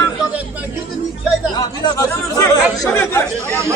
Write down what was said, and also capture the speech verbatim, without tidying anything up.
Gidin içeride.